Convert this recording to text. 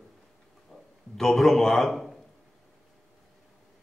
Dobro mlad.